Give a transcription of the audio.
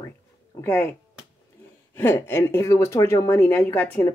Okay? And if it was towards your money, now you got 10 to